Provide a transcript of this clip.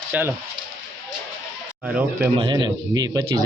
ચાલો, આ રોપવેમાં છે ને 20-25.